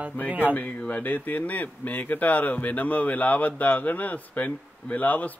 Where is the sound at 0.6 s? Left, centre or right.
Left.